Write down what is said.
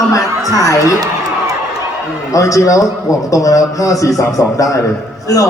มาใช้ เอาจริงๆแล้วบอกตรงนะครับ5 4 3 2ได้เลย หรอ